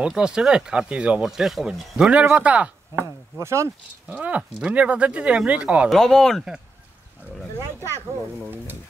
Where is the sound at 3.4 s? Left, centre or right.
Right.